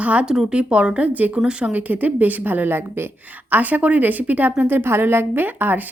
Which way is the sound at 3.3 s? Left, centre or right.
Right.